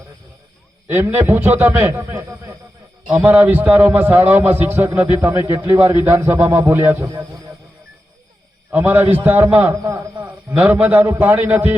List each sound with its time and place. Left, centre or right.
0.9 s a man's voice: right
7.1 s a sound: right
8.7 s a man's voice: right